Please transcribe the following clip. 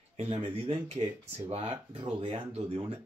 En la medida en que se va rodeando de un